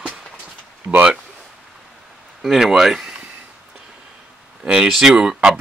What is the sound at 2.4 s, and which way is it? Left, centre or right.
Speech, centre.